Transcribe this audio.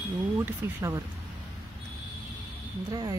Beautiful flower ಅಂದರೆ.